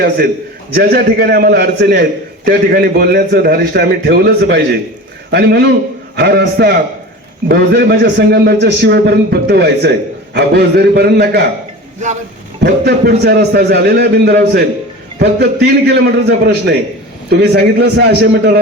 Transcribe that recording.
असेल, ज्या ज्या ठिकाणी आम्हाला अडचणी आहेत त्या ठिकाणी बोलण्याचं धारिष्ट आम्ही ठेवलंच पाहिजे. आणि म्हणून हा रस्ता भोजदरी माझ्या संगमनेरच्या शिवपर्यंत फक्त व्हायचा आहे, हा भोजदरीपर्यंत नका. फक्त पुढचा रस्ता झालेला आहे बिंदराव साहेब, फक्त 3 किलोमीटरचा प्रश्न आहे. तुम्ही सांगितलं 600 मीटर.